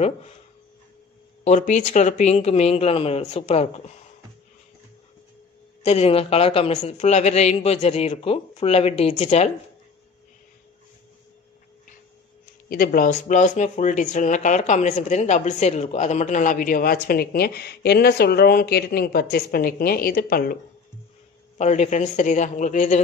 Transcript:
ஒரு peach colour pink மீங்கில் நம்ம சூப்பராக இருக்கும். தெரியுதுங்களா? கலர் காம்பினேஷன் ஃபுல்லாகவே ரெயின்போ ஜரி இருக்கும், ஃபுல்லாகவே டிஜிட்டல். இது ப்ளவுஸ், ப்ளவுஸுமே ஃபுல் டிஜிட்டல். நல்லா கலர் காம்பினேஷன் பார்த்தீங்கன்னா டபுள் சைடில் இருக்கும். அதை மட்டும் நல்லா வீடியோ வாட்ச் பண்ணிக்கோங்க. என்ன சொல்கிறோன்னு கேட்டுட்டு நீங்கள் பர்ச்சேஸ் பண்ணிக்கோங்க. இது பல்லு, பல்லு டிஃப்ரென்ஸ் தெரியுதா உங்களுக்கு? இது.